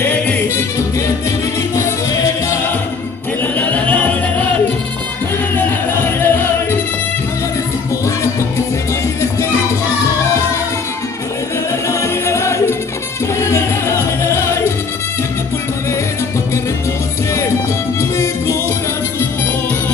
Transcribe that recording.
Y se contente mi linda suegra. Hágale su polla pa' que se baile este lindo son. Saca polvadera pa' que retose mi corazón.